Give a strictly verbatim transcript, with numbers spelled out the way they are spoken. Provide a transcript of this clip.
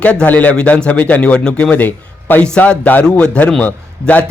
झालेल्या विधानसभेच्या निवडणुकीमध्ये पैसा, दारू व धर्म, जाती.